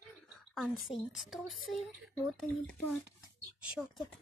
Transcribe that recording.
Анцить трусы. Вот они два тут еще где-то.